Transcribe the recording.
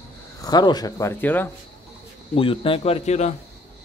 Хорошая квартира, уютная квартира.